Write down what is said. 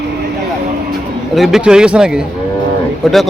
এটা কি বিক্রি হয়ে গেছে নাকি ওটা?